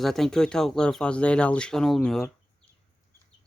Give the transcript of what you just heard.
Zaten köy tavukları fazla ele alışkan olmuyor.